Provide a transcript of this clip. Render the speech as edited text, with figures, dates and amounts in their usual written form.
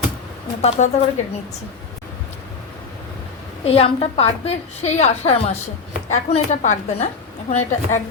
পাতলা পাতলা করে কেটে নিচ্ছি। এই আমটা পাকবে সেই আষাঢ় মাসে, এখন এটা পাকবে না, এখন এটা।